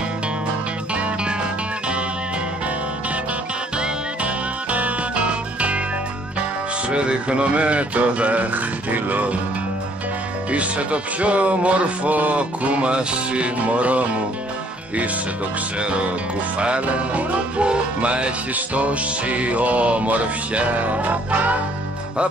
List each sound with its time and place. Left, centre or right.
3.7 s music: right
4.6 s music: right
6.9 s music: right
10.5 s music: right
15.8 s music: right